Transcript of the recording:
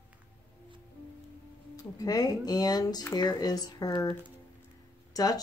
Okay, and here is her Dutch.